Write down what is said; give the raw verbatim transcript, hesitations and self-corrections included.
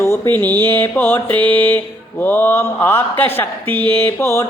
ரூபிணியே போற்றி. ஓம் ஆக்க சக்தியே போற்றி.